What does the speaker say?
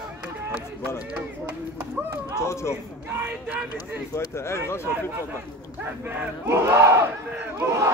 Hat's geballert. Ciao, ciao. Bis weiter. Ey, Sascha, fit Sonntag.